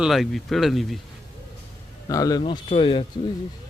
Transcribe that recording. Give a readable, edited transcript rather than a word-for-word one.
লাগবি, পেড়ে নিবি, নাহলে নষ্ট হয়ে যাচ্ছে, বুঝছিস?